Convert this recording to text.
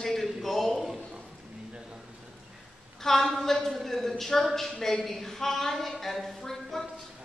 Goal. Conflict within the church may be high and frequent.